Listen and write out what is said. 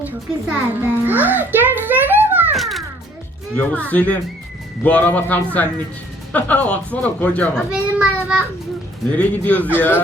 Çok güzel be. Gözleri var. Yavuz Selim, bu araba tam senlik. Baksana kocaman. O benim arabam. Nereye gidiyoruz ya?